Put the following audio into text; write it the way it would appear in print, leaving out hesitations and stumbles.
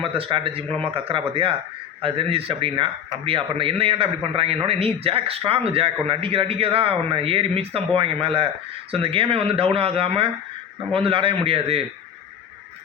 மற்ற ஸ்ட்ராட்டஜி மூலமாக கக்கறா பார்த்தியா, அது தெரிஞ்சிருச்சு அப்படின்னா. அப்படியா, அப்புறம் என்ன ஏன்டா அப்படி பண்ணுறாங்கன்னொடனே, நீ jack strong jack, உன்னை அடிக்கிற அடிக்க தான் உன்னை ஏறி மீச்சு தான் போவாங்க மேலே. ஸோ இந்த கேமே வந்து டவுன் ஆகாமல் நம்ம வந்து விளாடவே முடியாது.